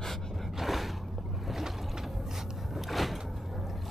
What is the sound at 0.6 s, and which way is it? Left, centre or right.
Gasp, centre.